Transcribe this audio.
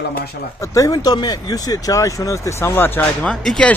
ماشاء اللہ۔ تُہۍ ؤنۍ تو مےٚ، یُس یہِ چاے چھُو نہٕ حظ تُہۍ سَموار چاے دِوان، یہِ کیٛازِ؟